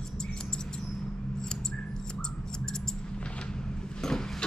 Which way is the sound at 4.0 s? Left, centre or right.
Centre.